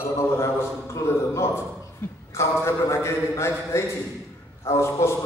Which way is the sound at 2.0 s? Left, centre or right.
Left.